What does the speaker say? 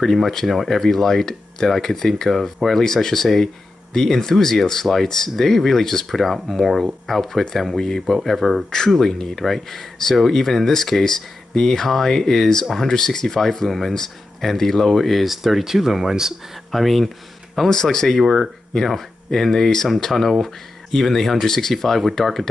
Pretty much, every light that I could think of, or at least I should say the enthusiast lights, they really just put out more output than we will ever truly need, right? So even in this case, the high is 165 lumens and the low is 32 lumens. I mean, unless like say you were, in some tunnel, even the 165 would darken